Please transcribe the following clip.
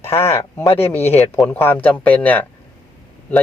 ถ้าไม่ได้มีเหตุผลความจำเป็นเนี่ย